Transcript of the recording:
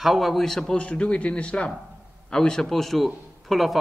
How are we supposed to do it in Islam? Are we supposed to pull off